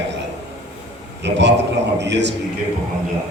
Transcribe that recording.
இதை பார்த்துட்டு நம்ம டிஎஸ்பிக்கே இப்போ கொஞ்சம்.